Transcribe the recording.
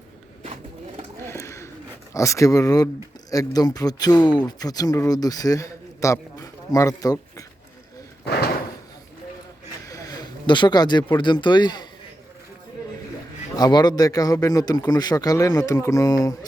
আজকে রোদ একদম প্রচুর, প্রচণ্ড রোদ উঠছে, তাপ মারাত্মক। দর্শক, আজ এ পর্যন্তই। আবারও দেখা হবে নতুন কোনো সকালে, নতুন কোনো।